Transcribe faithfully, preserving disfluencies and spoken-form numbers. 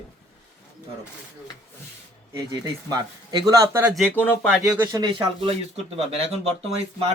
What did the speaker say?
ধরো, এই যে এটা স্মার্ট। এগুলো আপনারা যে কোনো পার্টি ওকেশনে এই শালগুলো ইউজ করতে পারবেন। এখন বর্তমানে স্মার্ট।